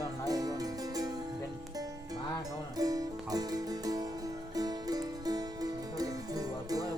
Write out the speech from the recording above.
ย้อนไรย้อนเป็น หมาเขาน่ะ ครับ มันก็จะชื่อว่าตัว